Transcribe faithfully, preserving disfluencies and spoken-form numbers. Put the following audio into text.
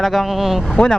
Talagang una,